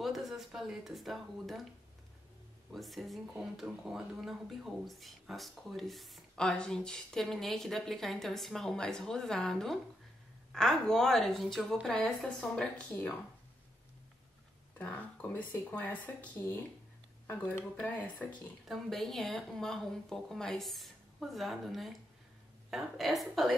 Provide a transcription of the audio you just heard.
Todas as paletas da Huda vocês encontram com a Dona Ruby Rose, as cores. Ó, gente, terminei aqui de aplicar então esse marrom mais rosado. Agora, gente, eu vou pra essa sombra aqui, ó. Tá? Comecei com essa aqui, agora eu vou pra essa aqui. Também é um marrom um pouco mais rosado, né? Essa paleta